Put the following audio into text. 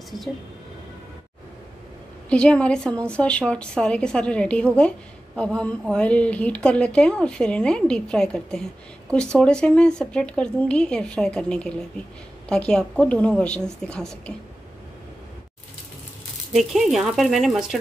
Procedure. लीजिए, हमारे samosa shorts सारे के सारे रेडी हो गए। अब हम ऑयल हीट कर लेते हैं और फिर इन्हें डीप फ्राई करते हैं। कुछ थोड़े से मैं सेपरेट कर दूंगी एयर फ्राई करने के लिए भी, ताकि आपको दोनों वर्जन्स दिखा सकें। देखिए, यहाँ पर मैंने मस्टर्ड